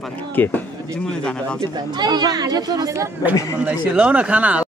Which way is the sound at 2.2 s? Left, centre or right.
Right.